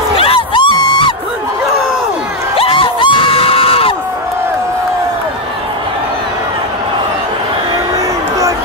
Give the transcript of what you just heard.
Let's go!